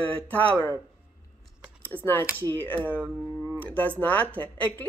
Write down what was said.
Tower. Znači, da znate,